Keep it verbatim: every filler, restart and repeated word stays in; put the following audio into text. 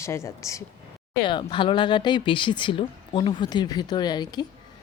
যাচ্ছি। ভালো লাগাটাই বেশি ছিল অনুভূতির ভিতরে আর কি।